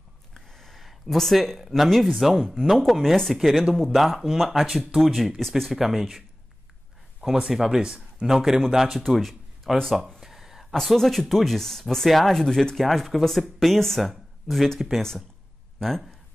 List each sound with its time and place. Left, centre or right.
0.3 s speech: centre
7.4 s speech: centre
9.0 s speech: centre
10.2 s a man's voice: centre